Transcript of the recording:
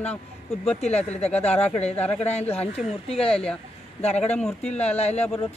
उदबत्ती लायतले ताका दारा कडेन. दारा कडेन हांवें ल्हानशी मुर्ती लायल्या. दारा कडेन मुर्ती लायल्या बरोबर.